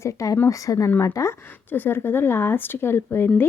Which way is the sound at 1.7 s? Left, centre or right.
Left.